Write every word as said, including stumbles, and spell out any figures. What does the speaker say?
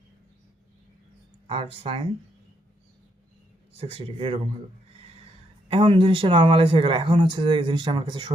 R sine sixty degree এরকম হলো। এখন জিনিসটা নর্মালাইজ হয়ে গেল। এখন হচ্ছে যে জিনিসটা আমার কাছে।